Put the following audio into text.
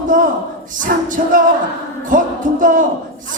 상처도 고통도.